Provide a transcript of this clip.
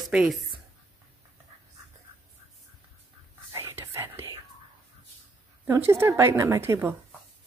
Space. Are you defending? Don't you start biting at my table.